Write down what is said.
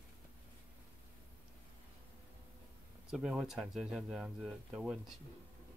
这边会产生像这样子的问题。